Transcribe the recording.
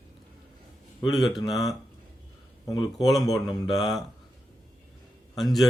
வீடு கட்டுனா உங்களுக்கு கோலம் போடணும்டா 5.